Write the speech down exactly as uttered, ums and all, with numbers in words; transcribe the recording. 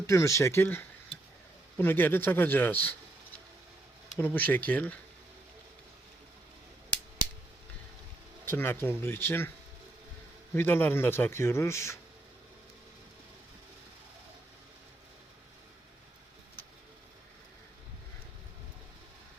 Söktüğümüz şekil, bunu geri takacağız. Bunu bu şekil tırnaklı olduğu için vidalarını da takıyoruz.